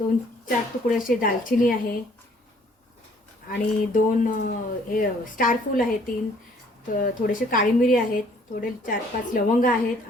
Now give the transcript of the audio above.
2-4 तुकडे असे दालचिनी आहे आणि 2 हे स्टारफूल आहे, 3 थोडेसे काळी मिरी आहेत, थोडे 4-5 लवंग आहेत.